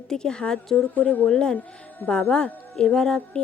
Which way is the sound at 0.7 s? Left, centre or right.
Left.